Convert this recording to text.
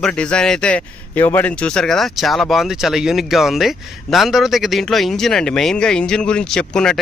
Design అయితే ఇవ్వబడింది. చూసారు కదా, చాలా బాగుంది, చాలా యూనిక్గా ఉంది. దాని తర్వాత ఇక దీంట్లో ఇంజిన్ అండి, మెయిన్గా ఇంజిన్ గురించి చెప్పుకున్నట్టయితే.